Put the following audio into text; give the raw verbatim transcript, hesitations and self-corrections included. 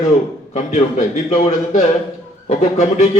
కమిటీలు ఉంటాయి. దీంట్లో కూడా ఏంటంటే ఒక్కొక్క కమిటీకి.